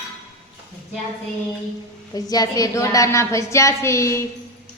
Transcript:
ભજીયા છે. ભજીયા છે, ડોડાના ભજીયા છે.